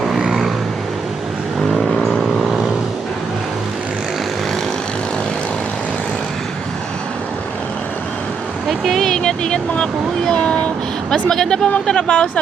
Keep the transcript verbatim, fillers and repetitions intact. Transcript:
Okay, ingat-ingat mga kuya. Mas maganda pa magtrabaho sa